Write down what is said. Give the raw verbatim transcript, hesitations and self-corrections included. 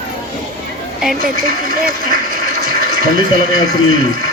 ரெண்டு தூக்கிட்டே இருக்கேன். பள்ளி தலைமை ஆசிரியை.